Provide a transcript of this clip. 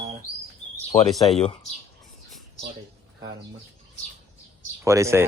พอได้ใช้อยู่ พอได้ค่าน้ำมัน พอได้ใช้